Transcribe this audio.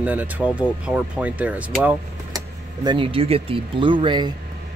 And then a 12-volt power point there as well. And then you do get the Blu-ray